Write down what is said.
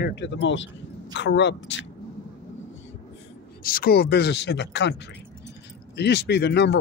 Here to the most corrupt school of business in the country. It used to be the number